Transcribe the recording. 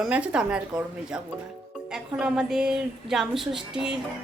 গরমে আছে, তো আমি আর গরমে যাব না। এখন আমাদের জামাইষষ্ঠী।